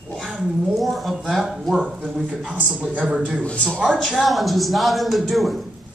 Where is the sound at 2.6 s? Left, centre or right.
Right.